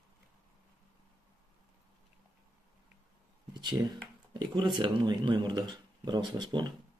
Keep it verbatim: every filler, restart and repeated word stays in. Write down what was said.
Deci e, e curățel, nu e, nu e murdar, vreau să vă spun.